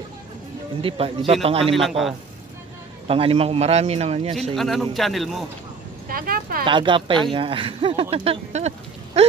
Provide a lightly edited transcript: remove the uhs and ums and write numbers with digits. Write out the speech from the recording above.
Hindi pa, di ba pang-anim Sino, pang-ilan ako? Pang-anim ako, marami naman yan. Anong channel mo? Kaagapay. Kaagapay nga.